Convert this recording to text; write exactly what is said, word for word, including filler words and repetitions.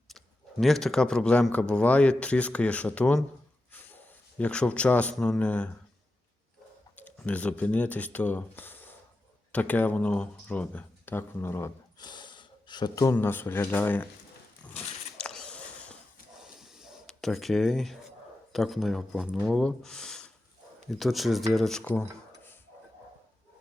У них така проблемка буває, тріскає шатун. Якщо вчасно не, не зупинитись, то таке воно робить. Так воно робить. Шатун у нас виглядає такий. Так воно його погнуло. І тут через дірочку.